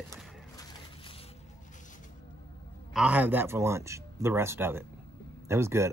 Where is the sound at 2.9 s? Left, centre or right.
Centre.